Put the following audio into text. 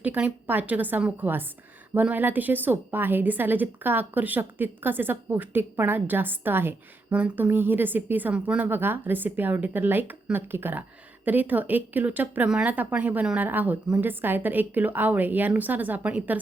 आणि पाचक असा मुखवास बनवायला अतिशय सोपा आहे. दिसायला जितका आकर्षक तितकाच याचा पौष्टिकपणा जास्त आहे. म्हणून तुम्ही ही रेसिपी संपूर्ण बघा. रेसिपी आवडली तर लाईक नक्की करा. तर इथं 1 किलोच्या प्रमाणात आपण हे बनवणार आहोत. म्हणजेच काय, तर 1 किलो आवळे यानुसारच आपण इतर.